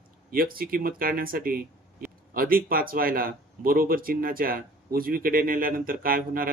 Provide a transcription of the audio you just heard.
यक्सची किंमत काढण्यासाठी अधिक 5 वायला बरोबर चिन्हाच्या उजवीकडे नेल्यानंतर काय होणार?